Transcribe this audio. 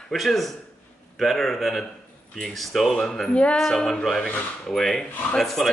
Which is better than it being stolen and someone driving it away. That's what